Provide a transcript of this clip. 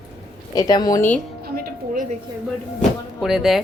এটা মনির। আমি এটা পরে দেখি একবার, এটা পরে দেখ।